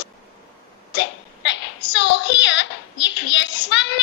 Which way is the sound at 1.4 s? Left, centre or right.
Left.